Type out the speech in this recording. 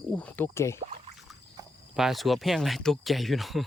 อู้ ตกใจ ปลาสวบแฮงหลาย ตกใจพี่น้อง